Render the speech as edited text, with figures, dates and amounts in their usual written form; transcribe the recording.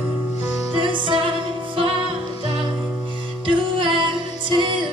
Sig fra dig. Du er til.